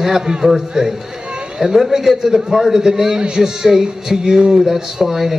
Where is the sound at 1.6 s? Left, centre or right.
Centre.